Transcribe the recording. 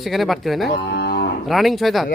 সেখানে বাড়তি হয় না? রানিং 6 দাঁত।